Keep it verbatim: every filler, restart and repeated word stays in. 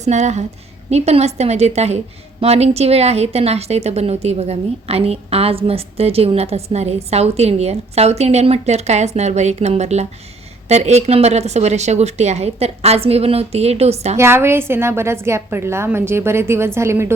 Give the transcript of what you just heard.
असणार आहात. मी पण मस्त मजेत आहे. मॉर्निंगची वेळ आहे तर नाश्ता इथं बनवते बघा मी. आणि आज मस्त जेवणात असणार आहे south Indian. South Indian म्हटल्यावर काय असणार बरं एक नंबरला? तर एक नंबरला तसं बऱ्याचशा गोष्टी आहेत. तर आज मी बनवते डोसा. यावेळेस आहे ना बराच गॅप पडला, म्हणजे बरेच दिवस झाले मी.